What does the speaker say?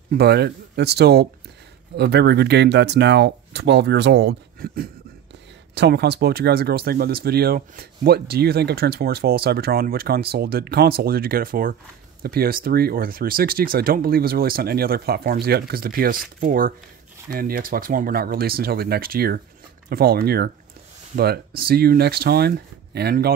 But it's still a very good game that's now 12 years old. Tell me in the comments below what you guys and girls think about this video. What do you think of Transformers Fall of Cybertron? Which console did you get it for? The PS3 or the 360? Because I don't believe it was released on any other platforms yet, because the PS4 and the Xbox One were not released until the next year, the following year. But see you next time, and God.